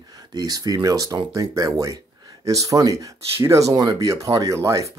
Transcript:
These females don't think that way. It's funny. She doesn't want to be a part of your life.